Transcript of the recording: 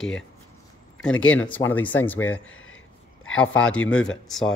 Gear. And again, it's one of these things where how far do you move it? So